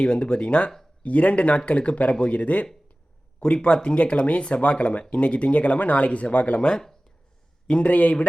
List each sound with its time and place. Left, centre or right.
0.0 s speech: left
1.0 s speech: left
3.4 s speech: left